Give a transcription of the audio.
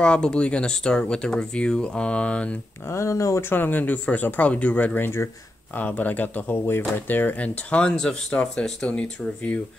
Probably going to start with a review on, I don't know which one I'm going to do first. I'll probably do Red Ranger, but I got the whole wave right there and tons of stuff that I still need to review.